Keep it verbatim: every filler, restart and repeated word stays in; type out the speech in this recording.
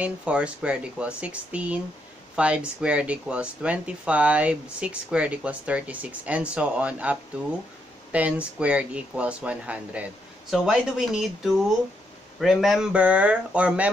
four squared equals sixteen, five squared equals twenty-five, six squared equals thirty-six, and so on up to ten squared equals one hundred. So why do we need to remember or memorize?